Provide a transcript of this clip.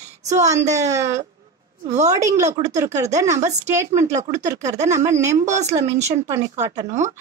So அந்த வேர்டிங்கில் கொடுத்துருக்கிறத நம்ம ஸ்டேட்மெண்ட்டில் கொடுத்துருக்கிறத நம்ம நம்பர்ஸில் மென்ஷன் பண்ணி காட்டணும்.